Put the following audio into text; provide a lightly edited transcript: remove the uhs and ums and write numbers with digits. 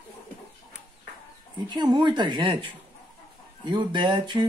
E tinha muita gente. E o Dete